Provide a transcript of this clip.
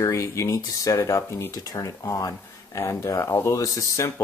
You need to set it up, you need to turn it on, and although this is simple,